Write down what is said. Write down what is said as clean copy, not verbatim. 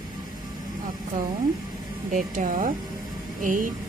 Account debtor 8.